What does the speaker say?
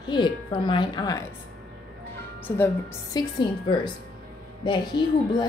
hid from mine eyes. So the 16th verse, that he who